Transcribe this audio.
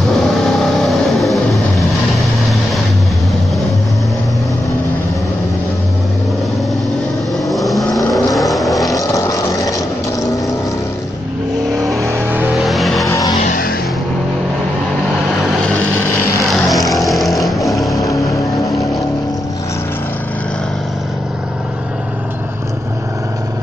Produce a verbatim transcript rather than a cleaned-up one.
(no speech)